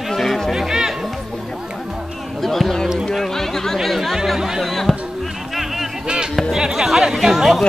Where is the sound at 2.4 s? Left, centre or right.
Centre.